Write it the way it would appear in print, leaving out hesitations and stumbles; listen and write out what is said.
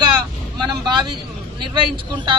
మనం నిర్వహించుకుంటా.